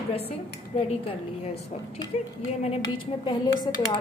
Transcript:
Dressing ready कर ली है इस वक्त, ठीक है। ये मैंने बीच में पहले से तैयार।